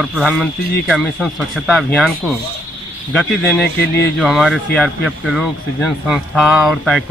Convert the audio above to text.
और प्रधानमंत्री जी का मिशन स्वच्छता अभियान को गति देने के लिए जो हमारे सीआरपीएफ के लोग, सृजन संस्था और।